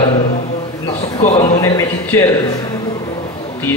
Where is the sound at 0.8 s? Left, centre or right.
Left.